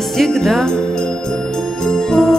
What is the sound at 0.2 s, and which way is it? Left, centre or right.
Music, centre.